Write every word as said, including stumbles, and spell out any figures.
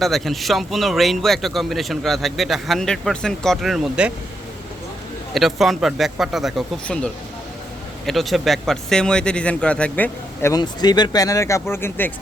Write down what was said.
দেখেন, সম্পূর্ণ রেইনবো একটা কম্বিনেশন করা থাকবে। এটা হান্ড্রেড পার্সেন্ট কটনের মধ্যে। এটা front part, back পার্টটা দেখো, খুব সুন্দর। এটা হচ্ছে back part, same ওয়েতে ডিজাইন করা থাকবে এবং স্লিভের প্যানেলের কাপড় কিন্তু।